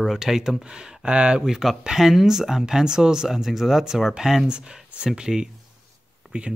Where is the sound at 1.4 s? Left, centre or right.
Centre.